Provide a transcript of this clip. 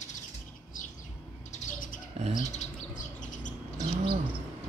Ah. Oh.